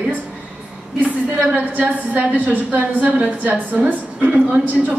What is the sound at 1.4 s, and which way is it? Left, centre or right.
A woman's voice, right.